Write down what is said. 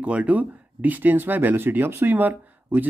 Equal to distance by velocity of swimmer, which